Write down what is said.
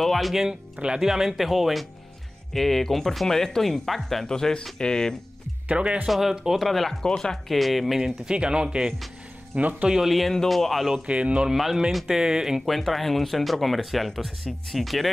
Alguien relativamente joven con un perfume de estos impacta. Entonces, creo que eso es otra de las cosas que me identifica, ¿no? Que no estoy oliendo a lo que normalmente encuentras en un centro comercial. Entonces, si quieres